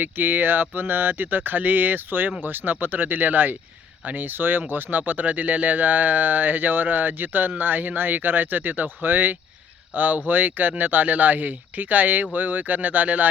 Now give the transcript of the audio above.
की आपण तिथं खाली स्वयं घोषणापत्र दिलेलं आहे आणि स्वयं घोषणापत्र दिलेल्या ह्याच्यावर जिथं नाही नाही करायचं तिथं होय होय करण्यात आलेलं आहे. ठीक आहे, होय होय करण्यात आलेलं आहे.